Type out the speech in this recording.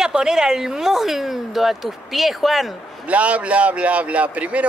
A poner al mundo a tus pies, Juan. Bla, bla, bla, bla. Primero.